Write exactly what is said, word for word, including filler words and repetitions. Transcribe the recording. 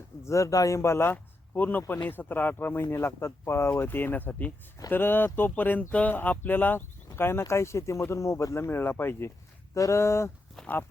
जर डाळिंबाला पूर्णपणे सतरा अठरा महिने लागतात फळावरती येण्यासाठी, तर तोपर्यंत आपल्याला काही ना काही शेतीमधून मोबदला मिळाला पाहिजे. तर आप.